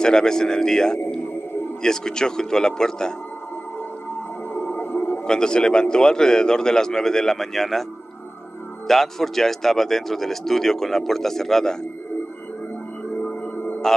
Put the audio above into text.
Tercera vez en el día y escuchó junto a la puerta. Cuando se levantó alrededor de las 9 de la mañana, Danforth ya estaba dentro del estudio con la puerta cerrada.